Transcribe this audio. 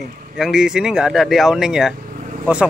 Yang di sini nggak ada di awning ya, kosong.